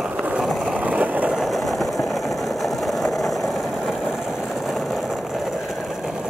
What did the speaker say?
(no speech)